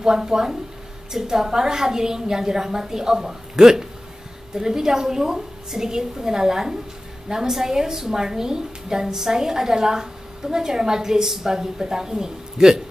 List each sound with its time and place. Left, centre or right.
0.0 s a woman's voice: right